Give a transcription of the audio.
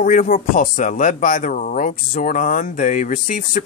Rita Repulsa, led by the heroic Zordon, they receive super